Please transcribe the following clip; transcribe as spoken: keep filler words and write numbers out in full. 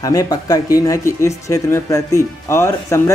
हमें पक्का यकीन है कि इस क्षेत्र में प्रगति और समृद्धि।